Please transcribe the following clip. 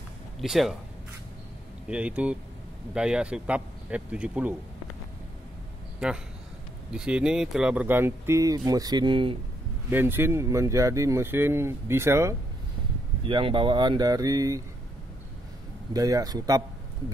Diesel, yaitu Daihatsu Tab F70. Nah, di sini telah berganti mesin bensin menjadi mesin diesel yang bawaan dari Daihatsu Tab.